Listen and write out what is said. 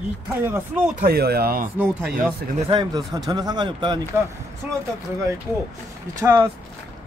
이 타이어가 snow 타이어야. Snow 타이어. 근데 사장님도 전혀 상관이 없다 하니까 snow 타이어 들어가 있고 이 차.